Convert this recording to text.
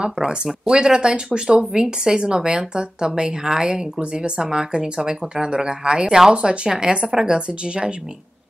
Próxima. O hidratante custou R$ 26,90, também Raia. Inclusive essa marca a gente só vai encontrar na Droga Raia. Só tinha essa fragrância de jasmim.